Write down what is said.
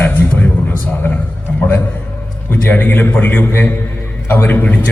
അഭിപ്രായമുള്ള സാധനം. നമ്മുടെ കുറ്റ്യാടിയിലെ പള്ളിയൊക്കെ അവർ പിടിച്ച.